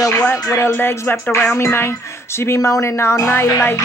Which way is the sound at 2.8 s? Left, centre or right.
Left.